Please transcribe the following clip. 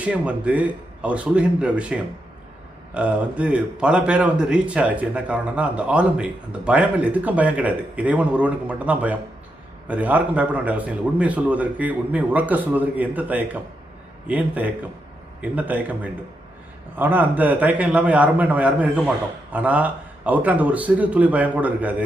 விஷயம் வந்து அவர் சொல்லுகின்ற விஷயம் வந்து பல பேரை வந்து ரீச் ஆச்சு. என்ன காரணம்னா அந்த ஆளுமை, அந்த பயம் இல்லை. எதுக்கும் பயம் கிடையாது. இறைவன் ஒருவனுக்கு மட்டும்தான் பயம், வேறு யாருக்கும் பயப்பட வேண்டிய அவசியம் இல்லை. உண்மையை சொல்வதற்கு, உண்மையை உறக்க சொல்வதற்கு எந்த தயக்கம், ஏன் தயக்கம், என்ன தயக்கம் வேண்டும்? ஆனால் அந்த தயக்கம் இல்லாமல் நம்ம யாருமே இருக்க மாட்டோம். ஆனால் அவர்கிட்ட அந்த ஒரு சிறு துளி பயம் கூட இருக்காது.